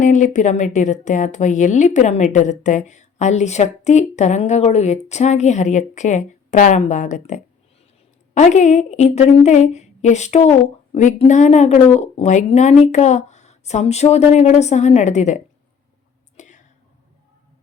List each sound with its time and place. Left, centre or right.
0.0 s a woman's voice: left
16.4 s whispering: left